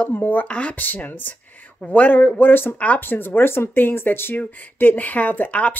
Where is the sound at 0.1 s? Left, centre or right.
Left.